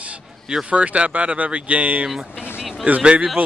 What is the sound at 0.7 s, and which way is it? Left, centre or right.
Speech, right.